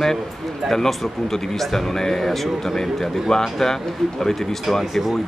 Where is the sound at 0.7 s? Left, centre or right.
Centre.